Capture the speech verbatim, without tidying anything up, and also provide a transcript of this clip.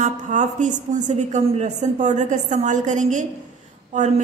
आप half tea spoon से भी कम लहसुन पाउडर का इस्तेमाल करेंगे। और।